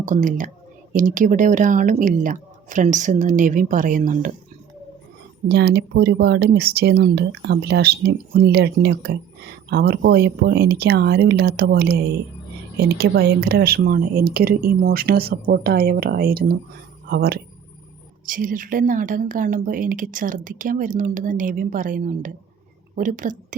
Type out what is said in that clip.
നോക്കുന്നില്ല. എനിക്കിവിടെ ഒരാളും ഇല്ല ഫ്രണ്ട്സ് എന്ന് നെവിൻ പറയുന്നുണ്ട്. ഞാനിപ്പോൾ ഒരുപാട് മിസ് ചെയ്യുന്നുണ്ട് അഭിലാഷിനെയും ഉണ്ണിലേട്ടനെയൊക്കെ. അവർ പോയപ്പോൾ എനിക്ക് ആരുമില്ലാത്ത പോലെയായി. എനിക്ക് ഭയങ്കര വിഷമമാണ്. എനിക്കൊരു ഇമോഷണൽ സപ്പോർട്ടായവർ ആയിരുന്നു അവർ. ചിലരുടെ നാടകം കാണുമ്പോൾ എനിക്ക് ഛർദ്ദിക്കാൻ വരുന്നുണ്ടെന്ന് നെവിൻ പറയുന്നുണ്ട്. ഒരു പ്രത്യേക.